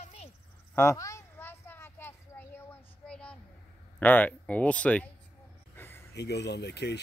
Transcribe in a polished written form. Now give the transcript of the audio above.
Huh? Mine, last time I cast it right here, went straight under. All right, well, we'll see. He goes on vacation.